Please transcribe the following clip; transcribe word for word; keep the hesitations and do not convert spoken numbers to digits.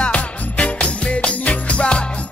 You made me cry.